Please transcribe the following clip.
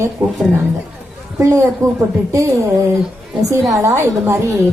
கூப்பிடுறாங்க. பிள்ளைய கூப்பிட்டுட்டு, சீராளா இது மாதிரி